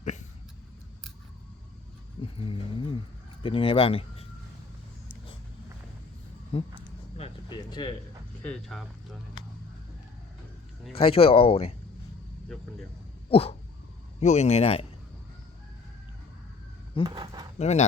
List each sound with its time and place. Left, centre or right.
0.0 s a sound: left
2.2 s speech: left
6.5 s speech: left
7.2 s a sound: centre
8.4 s speech: centre
10.9 s speech: left
13.3 s speech: left
17.0 s speech: centre
17.6 s speech: left